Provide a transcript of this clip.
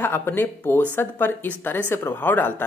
अपने पोषद पर इस तरह से प्रभाव डालता।